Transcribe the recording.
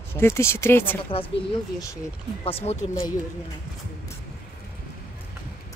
В 2003. Она как раз белье вешает. Посмотрим на ее реакцию.